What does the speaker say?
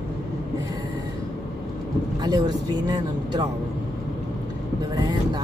All'Eurospin non li trovo. Dovrei andare.